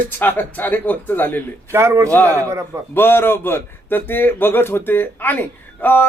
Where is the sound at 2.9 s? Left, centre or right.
Left.